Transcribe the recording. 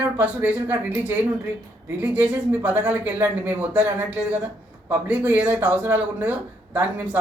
First ration card release చేయనుండ్రి, release చేసేసి మీ పథకాలకు వెళ్ళండి. మేము వద్దని అనట్లేదు కదా. పబ్లిక్ ఏదైతే అవసరాలు ఉన్నాయో దాన్ని మేము.